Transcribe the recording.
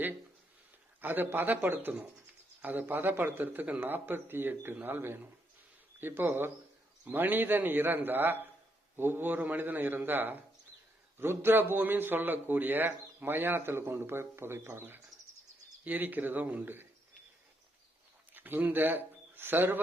அதை பதப்படுத்தணும். அதை பதப்படுத்துறதுக்கு 48 நாள் வேணும். இப்போ மனிதன் இறந்தா, ஒவ்வொரு மனிதனும் இறந்தா ருத்ரபூமின்னு சொல்லக்கூடிய மயானத்தில் கொண்டு போய் புதைப்பாங்க, எரிக்கிறதும் உண்டு. இந்த சர்வ